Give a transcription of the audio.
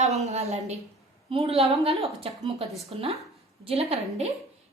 లవంగాలండి, 3 లవంగాలు ఒక చెక్క ముక్క తీసుకున్నా. జీలకర్ర అండి.